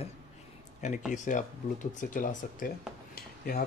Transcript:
यानी कि इसे आप ब्लूटूथ से चला सकते हैं। यहाँ।